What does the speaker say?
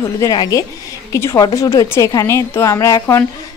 হলুদের আগে কিছু ফটোশ্যুট হচ্ছে এখানে। তো আমরা এখন